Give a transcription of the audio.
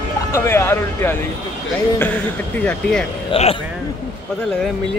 अबे यार उल्टी आ जाएगी। भाई, मेरे से टट्टी जाती है, पता लग रहा है।